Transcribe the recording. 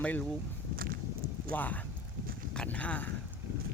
ไม่รู้ ว่า ขันธ์ห้า